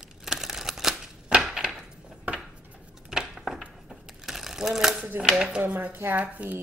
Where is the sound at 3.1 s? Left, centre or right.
Centre.